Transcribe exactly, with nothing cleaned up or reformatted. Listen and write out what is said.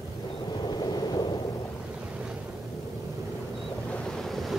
(no speech)